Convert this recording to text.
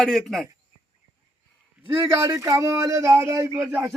गाडी येत नाही. जी गाडी कामावाले 10-10 वर्ष अशा.